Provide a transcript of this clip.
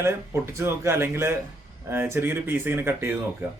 പൊട്ടിച്ച് നോക്കുക, അല്ലെങ്കിൽ ചെറിയൊരു പീസ് ഇങ്ങനെ കട്ട് ചെയ്ത് നോക്കുക.